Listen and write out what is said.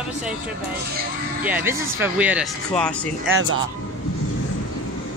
Have a safe trip, mate. Yeah, this is the weirdest crossing ever.